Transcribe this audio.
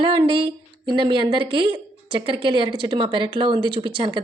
Hello అండి, నిన్న మీ అందరికీ చక్కెరకేళి అరటి చెట్టు మా పెరట్లో ఉంది చూపించాను కదా.